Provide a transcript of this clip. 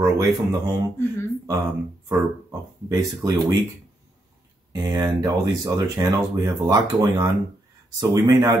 We're away from the home for basically a week, and all these other channels. We have a lot going on, so we may not